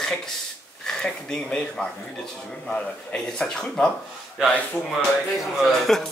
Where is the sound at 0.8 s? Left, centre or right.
Centre.